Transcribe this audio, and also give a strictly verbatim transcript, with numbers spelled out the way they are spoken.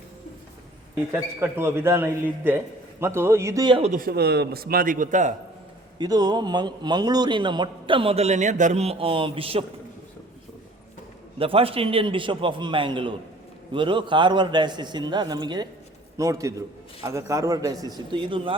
ಈ ಚರ್ಚ್ ಕಟ್ಟುವ ವಿಧಾನ ಇಲ್ಲಿ ಇದ್ದೆ. ಮತ್ತು ಇದು ಯಾವುದು ಸ- ಸಮಾಧಿ ಗೊತ್ತಾ? ಇದು ಮಂಗ್ ಮಂಗಳೂರಿನ ಮೊಟ್ಟ ಮೊದಲನೆಯ ಧರ್ಮ bishop, the first Indian bishop of Mangalore. ಇವರು ಕಾರವಾರ ಡಯಾಸಿಸಿಂದ ನಮಗೆ ನೋಡ್ತಿದ್ರು. ಆಗ ಕಾರವಾರ ಡಯಾಸಿಸ್ ಇತ್ತು. ಇದು.